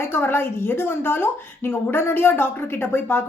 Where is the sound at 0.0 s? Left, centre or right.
Left.